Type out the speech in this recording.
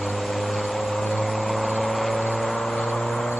(no speech)